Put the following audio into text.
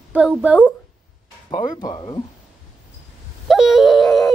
Bobo. Bobo?